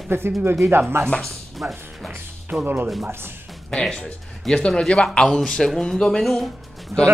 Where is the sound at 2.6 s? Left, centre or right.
Right.